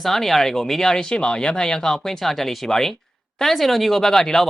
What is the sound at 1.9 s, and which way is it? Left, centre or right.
Speech, centre.